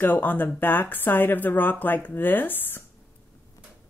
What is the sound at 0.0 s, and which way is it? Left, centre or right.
Speech, left.